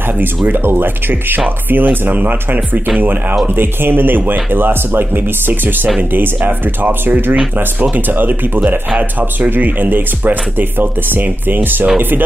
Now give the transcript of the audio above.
Have these weird electric shock feelings, and I'm not trying to freak anyone out. They came and they went. It lasted like maybe 6 or 7 days after top surgery, and I've spoken to other people that have had top surgery and they expressed that they felt the same thing. So if it